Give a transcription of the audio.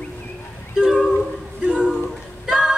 Do, do, da.